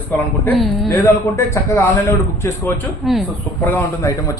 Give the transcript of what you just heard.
చేసుకోవాలనుకుంటే, లేదనుకుంటే చక్కగా ఆన్లైన్ లో కూడా బుక్ చేసుకోవచ్చు. సో సూపర్ గా ఉంటుంది ఐటమ్.